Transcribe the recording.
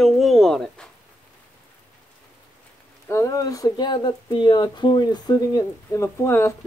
Wool on it. Now notice again that the chlorine is sitting in the flask.